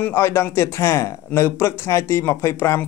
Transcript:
ឲ្យដឹងទៀតថា នៅព្រឹកថ្ងៃទី25។